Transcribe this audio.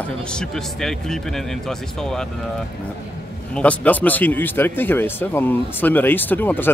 Nog super sterk liepen en het was echt wel wat. Dat is misschien uw sterkte geweest, hè, van slimme race te doen, want er zijn